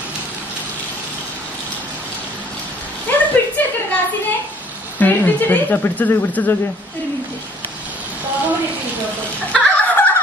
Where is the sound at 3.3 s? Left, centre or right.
Centre.